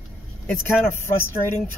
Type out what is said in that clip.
It's kind of frustrating.